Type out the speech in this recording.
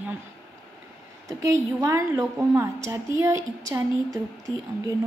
તો કે યુવાન લોકોમાં જાતીય ઈચ્છાની તૃપ્તિ અંગેનો.